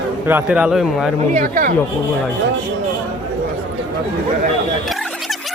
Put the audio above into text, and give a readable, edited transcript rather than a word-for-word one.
রাতের আলোয় মায়ের মন্দির কি অপূর্ব লাগছে।